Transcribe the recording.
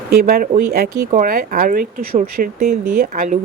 এবার ওই একই কড়ায় আরও একটু সর্ষের তেল দিয়ে আলু।